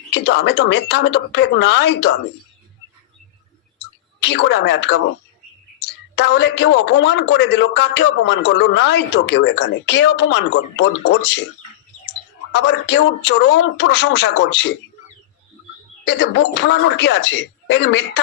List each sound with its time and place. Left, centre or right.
0.1 s speech: left
4.2 s speech: left
12.5 s speech: left
16.0 s speech: left